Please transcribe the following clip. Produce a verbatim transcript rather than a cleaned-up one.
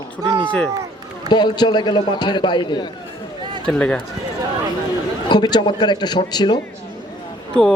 ছুটি নিছে। বল চলে গেল মাঠের বাইরে। কেন লেগা? খুবই চমৎকার একটা শট ছিল। তো।